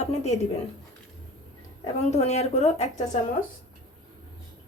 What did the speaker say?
আপনি দিয়ে দিবেন এবং ধনিয়ার গুঁড়ো 1 চা চামচ।